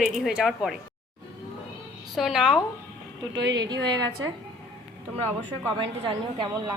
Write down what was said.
Ready হয়ে যাওয়ার পরে। সো now দুটোই রেডি হয়ে গেছে। তোমরা অবশ্যই কমেন্টে জানিও কেমন।